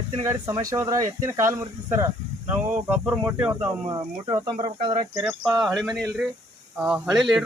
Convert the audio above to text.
ಎತ್ತಿನ ಗಾಡಿ ಸಮಸ್ಯೆ ಹೋದ್ರ ಎತ್ತಿನ ಕಾಲು ಮುರಿತೈತಿ ಸರ್. ನಾವು ಗೊಬ್ಬರ ಮೂಟೆ ಹೊತ್ತೊಂಬರ್ಬೇಕಾದ್ರೆ ಕೆರೆಪ್ಪ ಹಳಿ ಮನೆ ಇಲ್ರಿ, ಹಳಿ ಲೀಡ್ರ್.